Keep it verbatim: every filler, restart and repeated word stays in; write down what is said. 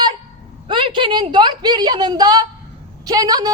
Ülkenin dört bir yanında Kenan'ı